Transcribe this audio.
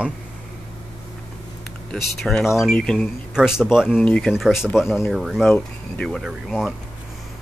Just turn it on. You can press the button. You can press the button on your remote and do whatever you want.